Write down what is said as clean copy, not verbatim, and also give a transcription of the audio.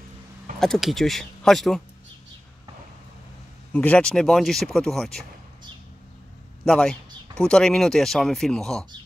A tu Kiciuś, chodź tu. Grzeczny bądź i szybko tu chodź. Dawaj, półtorej minuty jeszcze mamy filmu, ho.